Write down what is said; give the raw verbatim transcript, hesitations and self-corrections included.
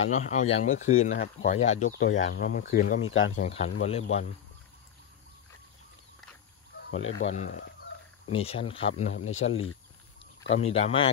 เนาะเอาอย่างเมื่อคืนนะครับ ขออนุญาตยกตัวอย่างเนาะเมื่อคืนก็มีการแข่งขันวอลเลย์บอล วอลเลย์บอล เนชั่นคัพนะครับเนชั่นลีก ก็มีดราม่า